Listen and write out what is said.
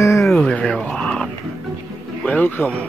Hello everyone, welcome.